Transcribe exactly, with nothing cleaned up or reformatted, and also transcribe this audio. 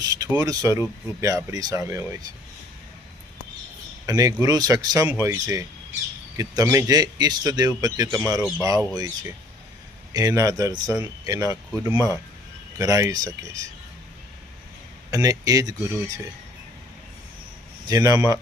સ્થૂળ સ્વરૂપ રૂપે આપણી સામે હોય છે અને ગુરુ સક્ષમ હોય છે કે તમે જે ઈષ્ટદેવ પ્રત્યે તમારો ભાવ હોય છે એના દર્શન એના ખુદમાં કરાવી શકે છે. અને એ જ ગુરુ છે જેનામાં.